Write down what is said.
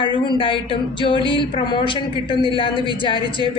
കഴിവുണ്ടായിട്ടും ജോലിയിൽ പ്രൊമോഷൻ കിട്ടുന്നില്ല എന്ന് വിചാരിച്ച്.